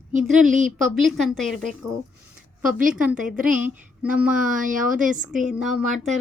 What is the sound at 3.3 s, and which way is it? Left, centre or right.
A woman's voice, centre.